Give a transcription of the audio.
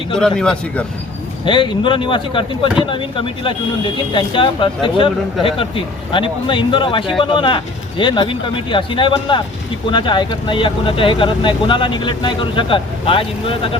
इंदोरा निवासी करते. हे इंदोरा निवासी करतील, पण जे नवीन कमिटीला चुनून देतील त्यांच्या प्रत्यक्ष हे करतील आणि पूर्ण इंदोरा वाशी बनवा ना. हे नवीन कमिटी अशी नाही बनणार की कोणाच्या ऐकत नाही या कोणाच्या हे करत नाही, कोणाला निग्लेक्ट नाही करू शकत. आज इंदोऱ्यात अगर.